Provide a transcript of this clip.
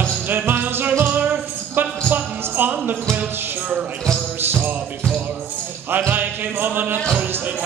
100 miles or more, but buttons on the quilt sure I never saw before. And I came home on a Thursday.